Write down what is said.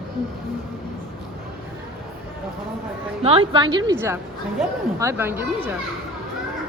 Nahit, ben girmeyeceğim. Sen gelmiyor musun? Hayır, ben girmeyeceğim.